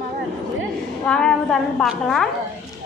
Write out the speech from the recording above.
வாங்க நம்ம திறந்து பார்க்கலாம்.